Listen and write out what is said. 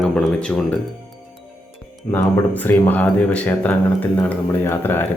പ്രണമിച്ചുകൊണ്ട് നാമടം ശ്രീ മഹാദേവ ക്ഷേത്രാങ്കണത്തിൽ നിന്നാണ് നമ്മൾ യാത്ര.